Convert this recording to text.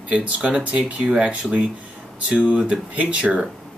It's gonna take you actually to the picture.